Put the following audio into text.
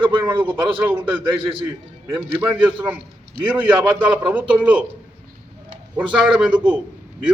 పోయిన ఒక భరోసాగా ఉంటుంది. దయచేసి మేము డిమాండ్ చేస్తున్నాం, మీరు ఈ అబద్ధాల ప్రభుత్వంలో కొనసాగడం ఎందుకు? మీరు.